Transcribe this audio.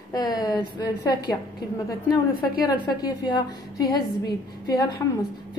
الفاكهة كيف ما كتناولوا الفاكهة، راه الفاكهة فيها الزبيب، فيها الحمص.